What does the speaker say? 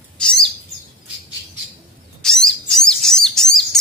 (no speech)